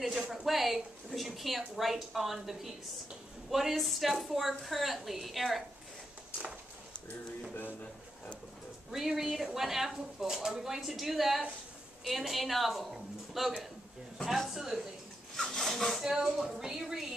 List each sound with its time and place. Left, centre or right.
0.5 s speech: centre
7.5 s a man's voice: left
8.9 s a woman's voice: centre
15.3 s rub: centre
16.0 s speech: centre